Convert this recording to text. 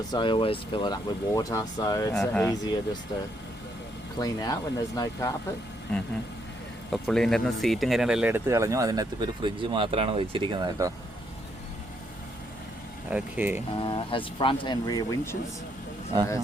So I always fill it up with water, so it's easier just to clean out when there's no carpet. അപ്പോൾ പുള്ളി ഇതിന്റെ അകത്ത് സീറ്റും കാര്യങ്ങളെല്ലാം എടുത്ത് കളഞ്ഞു. അതിനകത്ത് ഇപ്പോൾ ഒരു ഫ്രിഡ്ജ് മാത്രമാണ് വെച്ചിരിക്കുന്നത് കേട്ടോ. Okay. Has front and rear winches. So it has